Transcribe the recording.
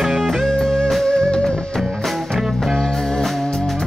(no speech)